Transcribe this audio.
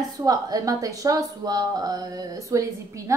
سواء مطيشه، سواء les épinards.